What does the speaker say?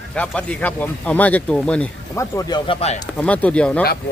ครับสวัสดีครับผม เอามาจากตัวเมื่อนี่ ผมมาตัวเดียวครับไป เอามาตัวเดียวเนาะ ครับผม